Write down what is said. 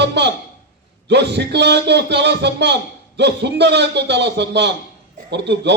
सन्मान, जो शिकला आहे तो त्याला सन्मान, जो सुंदर आहे तो त्याला सन्मान, परंतु जो